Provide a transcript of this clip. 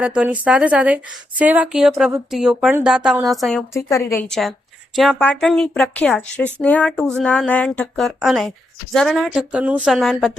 મહત્વની સાથે સાથે સેવાકીય પ્રવૃત્તિઓ પણ દાતાઓના સહયોગથી કરી રહી છે, જેમાં પાટણની પ્રખ્યાત શ્રી સ્નેહા ટૂર્સના નયન ઠક્કર અને ઝરણા ઠક્કરનું સન્માનપત્ર.